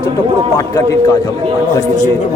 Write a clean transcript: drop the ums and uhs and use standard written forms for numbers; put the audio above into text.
পুরো পাটকাঠির কাজ হবে, পাটকাঠি দিয়ে।